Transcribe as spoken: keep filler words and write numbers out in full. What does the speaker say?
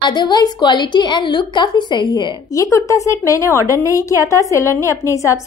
Otherwise quality and look काफी सही है। ये कुर्ता सेट मैंने ऑर्डर नहीं किया था, सेलर ने अपने हिसाब से।